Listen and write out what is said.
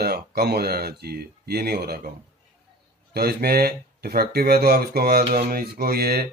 कम हो जाना चाहिए, ये नहीं हो रहा कम। तो इसमें डिफेक्टिव है, तो अब इसको बाद हम इसको ये।